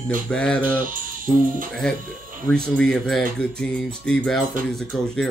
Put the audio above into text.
Nevada, who had recently have had good teams. Steve Alford is the coach there.